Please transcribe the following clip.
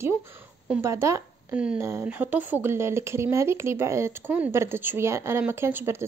ومن بعد نحطوه فوق الكريمة هذيك اللي تكون بردت شوية. أنا ما كانتش بردت.